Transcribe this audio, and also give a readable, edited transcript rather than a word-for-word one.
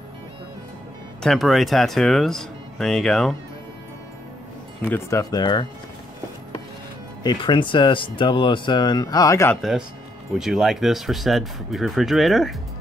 Temporary tattoos. There you go. Some good stuff there. A Princess 007. Oh, I got this. Would you like this for said refrigerator?